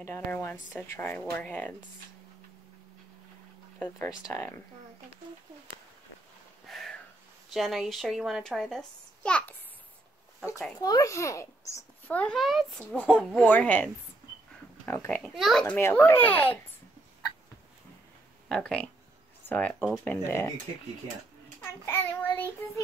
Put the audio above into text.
My daughter wants to try Warheads for the first time. Jen, are you sure you want to try this? Yes. Okay. It's foreheads. Foreheads? Warheads. Okay. No, so let me open it for her. Okay. So I opened it. If you get kicked, you can't. I'm anybody to see.